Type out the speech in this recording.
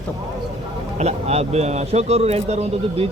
ಅಲ್ಲ, ಅಶೋಕ್ ಅವರು ಹೇಳ್ತಾ ಇರುವಂಥದ್ದು.